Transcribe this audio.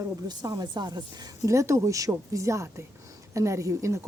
Роблю саме зараз для того, щоб взяти енергію і накопичити.